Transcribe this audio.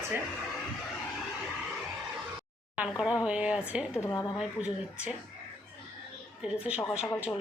স্নান করা হয়ে গেছে, তো তোমার দাদাভাই পুজো দিচ্ছে। তো সকাল সকাল চলে।